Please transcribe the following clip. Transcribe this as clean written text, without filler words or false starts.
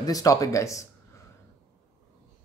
This topic, guys.